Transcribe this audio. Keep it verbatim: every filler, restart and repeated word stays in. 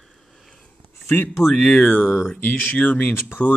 Feet per year, each year means per